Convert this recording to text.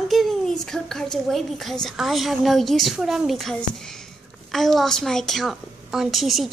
I'm giving these code cards away because I have no use for them because I lost my account on TCG.